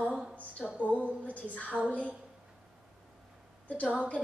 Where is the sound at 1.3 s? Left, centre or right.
Left.